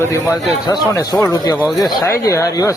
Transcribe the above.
બધી માલ છે, 616 રૂપિયા ભાવ છે. સાઈઝ હારી હો.